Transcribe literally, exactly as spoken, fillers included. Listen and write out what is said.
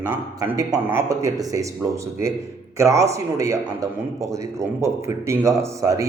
கண்டிப்பாக நாற்பத்தி எட்டு சைஸ் ப்ளவுஸுக்கு கிராஸினுடைய அந்த முன்பகுதி ரொம்ப ஃபிட்டிங்காக சரி.